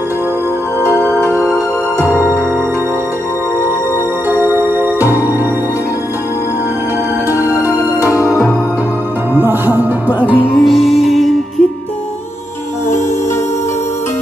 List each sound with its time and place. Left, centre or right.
4.3 s music: right
7.3 s music: right
9.3 s music: right
10.6 s music: centre